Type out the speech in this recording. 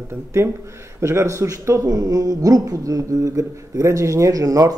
Tanto tempo, mas agora surge todo um grupo de grandes engenheiros, North.